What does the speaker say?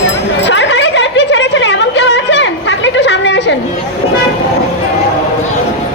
সরকারি চাকরি ছেড়েছেন এমন কেউ আছেন? থাকলে একটু সামনে আসেন।